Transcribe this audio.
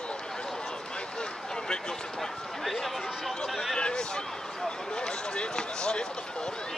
I'm a bit gutted.